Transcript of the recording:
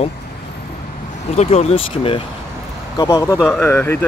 Burada gördüyünüz kimi qabaqda da Heydər.